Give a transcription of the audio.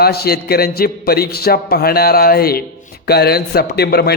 शेतकऱ्यांची परीक्षा पाहणार आहे, कारण सप्टेंबर महिन्यात.